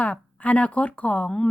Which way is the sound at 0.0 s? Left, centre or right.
Left.